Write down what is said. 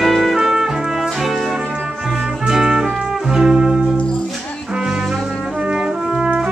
(no speech)